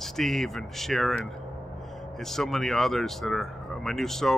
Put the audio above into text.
Steve and Sharon and so many others that are my new